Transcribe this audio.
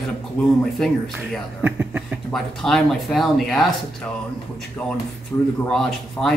Ended up gluing my fingers together. And by the time I found the acetone, which going through the garage to find